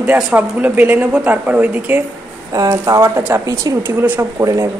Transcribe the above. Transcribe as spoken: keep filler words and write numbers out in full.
আর সবগুলো বেলে নেবো, তারপর ওইদিকে তাওয়াটা চাপিয়েছি, রুটিগুলো সব করে নেব।